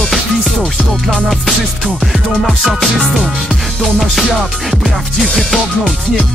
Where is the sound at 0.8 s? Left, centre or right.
Centre.